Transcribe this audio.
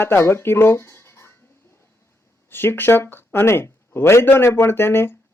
વકીલો, શિક્ષક અને વૈદ્યોને પણ તેને.